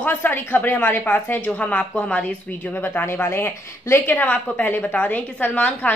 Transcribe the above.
बहुत सारी खबरें हमारे पास हैं जो हम आपको हमारी इस वीडियो में बताने वाले हैं, लेकिन हम आपको पहले बता दें कि सलमान खान।